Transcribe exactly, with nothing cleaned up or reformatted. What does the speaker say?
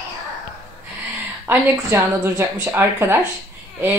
Anne kucağında duracakmış arkadaş. E,